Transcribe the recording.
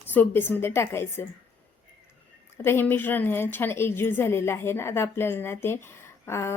Soap बेसमध्ये टाकायचं. आता हे मिश्रण हे छान एकजीव झालेलं आहे ना. आता आपल्याला ना ते.